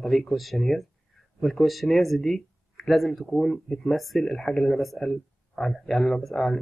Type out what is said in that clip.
طريق questionnaires، وال questionnaires دي لازم تكون بتمثل الحاجة اللي أنا بسأل عنها. يعني أنا بسأل عن.